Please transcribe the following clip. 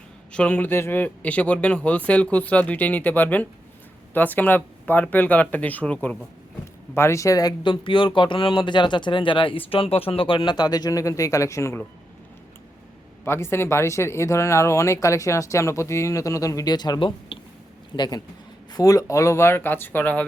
শোরুমগুলোতে এসে পড়বেন, হোলসেল খুচরা দুইটাই নিতে পারবেন। তো আজকে আমরা পার্পেল কালারটা দিয়ে শুরু করব। বারিশের একদম পিওর কটনের মধ্যে যারা চাচ্ছিলেন, যারা স্টোন পছন্দ করেন না, তাদের জন্য কিন্তু এই কালেকশনগুলো। পাকিস্তানি বারিশের এই ধরনের আরও অনেক কালেকশন আসছে, আমরা প্রতিদিন নতুন নতুন ভিডিও ছাড়বো। দেখেন, ফুল অল ওভার কাজ করা হবে।